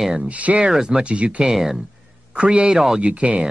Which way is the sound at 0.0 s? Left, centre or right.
Centre.